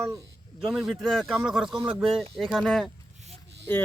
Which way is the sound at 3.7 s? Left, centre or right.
Left.